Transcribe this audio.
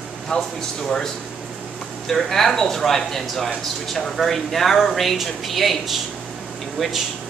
Health food stores. They're animal-derived enzymes, which have a very narrow range of pH in which